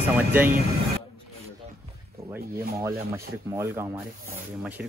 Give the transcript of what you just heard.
समझ जाएंगे। तो भाई ये माहौल है मशरिक मॉल का हमारे, और ये मशरिक।